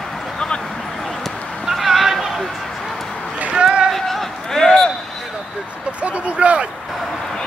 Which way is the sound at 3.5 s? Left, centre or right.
Right.